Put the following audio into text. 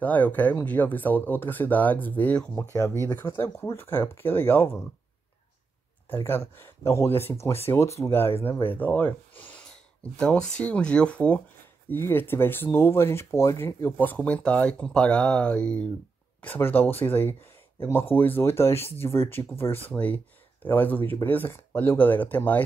Ah, eu quero um dia visitar outras cidades, ver como que é a vida, que eu até curto, cara, porque é legal, mano. Tá ligado? Dar um rolê assim, conhecer outros lugares, né, velho? Da hora. Então, se um dia eu for e tiver de novo, eu posso comentar e comparar e quem sabe ajudar vocês aí em alguma coisa, ou então a gente se divertir conversando aí. Pegar mais um vídeo, beleza? Valeu, galera. Até mais.